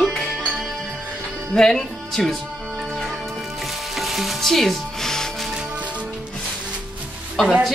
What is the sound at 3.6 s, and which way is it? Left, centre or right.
Music, centre.